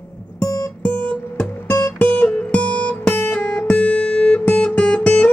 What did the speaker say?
(no speech)